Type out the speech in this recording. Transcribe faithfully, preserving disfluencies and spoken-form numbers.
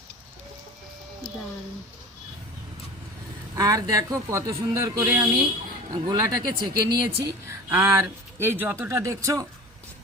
আর দেখো কত সুন্দর করে আমি গোলাটাকে ছেঁকে নিয়েছি। আর এই যতটা দেখছো।